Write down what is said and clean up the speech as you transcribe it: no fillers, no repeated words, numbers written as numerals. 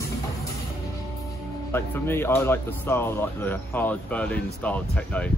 Like for me, I like the style, like the hard Berlin style techno.